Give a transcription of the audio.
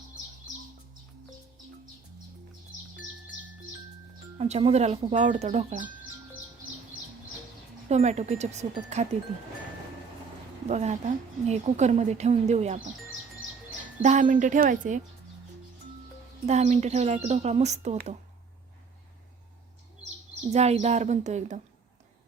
आमच्या मुद्राला खूप आवडतो ढोकळा. टोमॅटो केचपसोबत खाते ती. बघा आता हे कुकरमध्ये ठेवून देऊया आपण. 10 मिनटं ठेवायचे. 10 मिनटं ठेवला की ढोकळा मस्त होतो, जाळीदार बनतो एकदम.